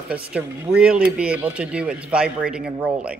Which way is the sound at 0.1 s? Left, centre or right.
Centre.